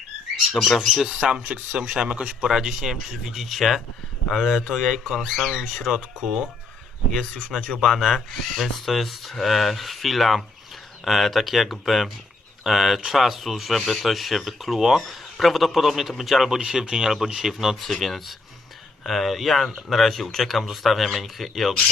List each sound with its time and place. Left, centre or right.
0.5 s speech: centre
1.2 s speech: right
1.8 s speech: centre
2.0 s speech: right
2.5 s speech: centre
7.8 s speech: centre
17.7 s speech: centre